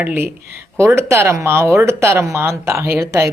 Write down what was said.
ಮಾಡಲಿ, ಹೊರಡ್ತಾರಮ್ಮ ಹೊರಡ್ತಾರಮ್ಮ ಅಂತ ಹೇಳ್ತಾ.